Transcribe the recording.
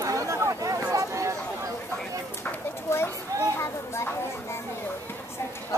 The toys, they have a button and then you.